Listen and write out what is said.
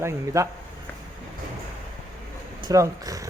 차량입니다. 트렁크.